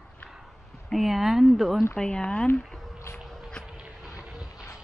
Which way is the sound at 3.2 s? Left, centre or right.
Centre.